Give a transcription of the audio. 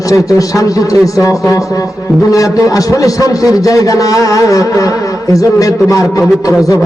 চাইছো, শান্তি চাইছো, দুনিয়া তো আসলে শান্তির জায়গা না। এজন্য তোমার পবিত্র জবান।